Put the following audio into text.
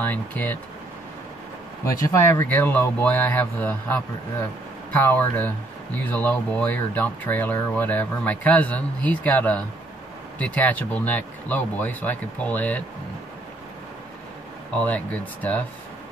Kit. Which if I ever get a lowboy, I have the power to use a lowboy or dump trailer or whatever. My cousin, he's got a detachable neck lowboy, so I could pull it and all that good stuff.